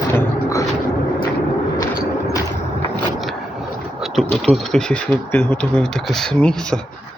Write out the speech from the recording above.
Так. Тут хтось ось підготовив таке місце.